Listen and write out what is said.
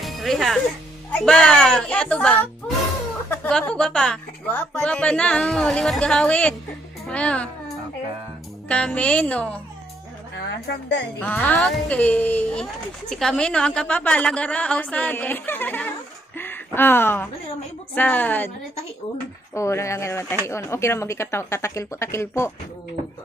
Riha. Ba, iato ba? Gwapo, gwapa. Gwapa. Gwapa na, oh, liwat gahawid. Ayo. Kameno. Ah, sandali. Okay. Si Kameno ang kapapa lagara aw sad. Oh. Sad. Oh, lang lang tahion. Okay ra magdi katakil po takil po.